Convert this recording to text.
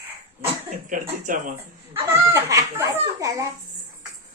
கடிச்சிச்சாமா? கடிச்சிட்டால.